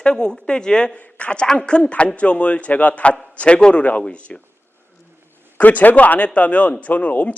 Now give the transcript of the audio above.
최고 흑돼지의 가장 큰 단점을 제가 다 제거를 하고 있죠. 그 제거 안 했다면 저는 엄청.